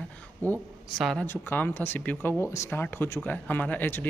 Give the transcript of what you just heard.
वो सारा जो काम था CPU का वो स्टार्ट हो चुका है। हमारा HD।